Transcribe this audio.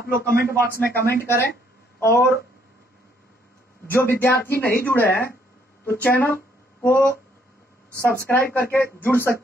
लोग comment box में comment करें, और जो विद्यार्थी नहीं जुड़े हैं तो चैनल को सब्सक्राइब करके जुड़ सकते।